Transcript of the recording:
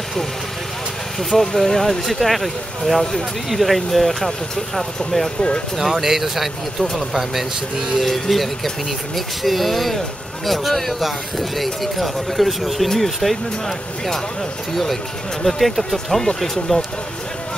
Komt. Ja, er zit eigenlijk, ja, iedereen gaat er toch mee akkoord? Nou nee, er zijn hier toch wel een paar mensen die zeggen: ik heb hier niet voor niks meer dan 100 dagen gezeten. Ik ga dan kunnen ze misschien nu een statement maken. Ja, tuurlijk. Ja, maar ik denk dat dat handig is, omdat